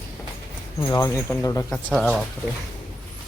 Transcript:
गाव पण थोडा कचरा आहे, बापरे.